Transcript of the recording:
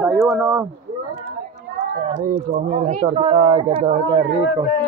Desayuno. Qué rico, mira esa torta. Ay, qué rico.